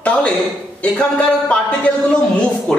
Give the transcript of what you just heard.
তাহলে এখানকার পার্টিকেলগুলো মুভ।